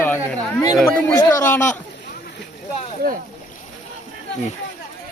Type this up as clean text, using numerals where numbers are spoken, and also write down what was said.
மீன் மட்டும் முடிச்சுட்டு வரோம். ஆனா.